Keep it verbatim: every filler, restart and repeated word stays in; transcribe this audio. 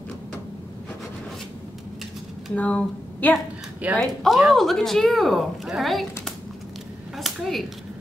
No. Yeah. Yeah. Right? Oh, look at you. All right. That's great.